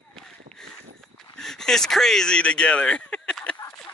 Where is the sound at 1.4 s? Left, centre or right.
Centre.